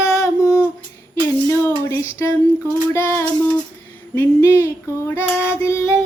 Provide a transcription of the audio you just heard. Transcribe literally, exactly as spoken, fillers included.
എന്നോടിഷ്ടം കൂടാമോ, നിന്നെ കൂടാതില്ല.